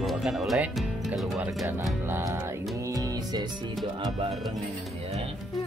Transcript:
Dibawakan oleh keluarga Nahla. Ini sesi doa bareng ya.